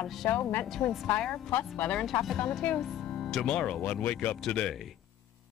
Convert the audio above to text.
A show meant to inspire, plus weather and traffic on the twos. Tomorrow on Wake Up Today.